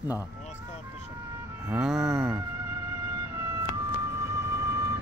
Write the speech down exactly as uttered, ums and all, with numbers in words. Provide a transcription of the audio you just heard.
Նա։ Հա։